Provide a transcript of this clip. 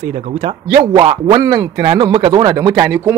Daga wuta? Yawwa, wannan tunanin muka zauna da mutane kuma.